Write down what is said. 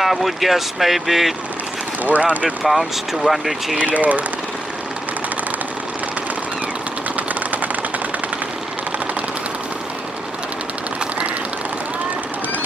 I would guess maybe 400 pounds, 200 kilo.